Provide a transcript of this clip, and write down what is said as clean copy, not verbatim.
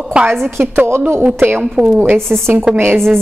Quase que todo o tempo, esses 5 meses.